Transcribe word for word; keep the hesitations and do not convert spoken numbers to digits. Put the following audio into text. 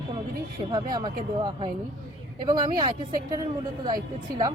কোনোদিনই সেভাবে আমাকে দেওয়া হয়নি এবং আমি IT সেক্টরের মূলত দায়িত্বে ছিলাম।